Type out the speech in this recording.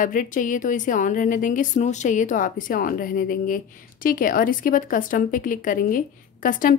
Vibrate चाहिए तो इसे ऑन रहने देंगे, स्नूज चाहिए तो आप इसे ऑन रहने देंगे, ठीक है। और इसके बाद कस्टम पे क्लिक करेंगे। कस्टम।